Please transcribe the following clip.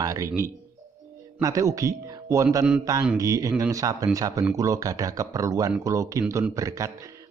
Maringi. Nate ugi wonten tanggi ingkang saben-saben kula gadah keperluan kula kintun berkat.